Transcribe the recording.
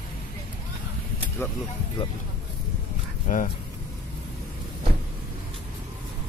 Gelap dulu, gelap dulu. Nah.